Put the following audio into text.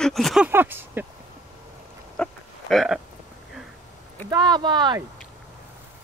No właśnie. Dawaj!